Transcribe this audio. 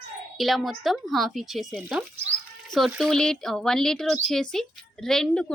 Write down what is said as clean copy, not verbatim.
ఇలా మొత్తం half ఇచ్చేసేద్దాం. So 1 litre వచ్చేసి 2.